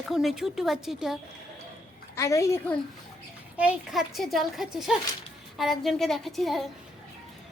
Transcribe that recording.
দেখুন ওই ছোট্ট বাচ্চাটা, আর ওই দেখুন এই খাচ্ছে, জল খাচ্ছে সব। আর একজনকে দেখাচ্ছি, দাঁড়ান।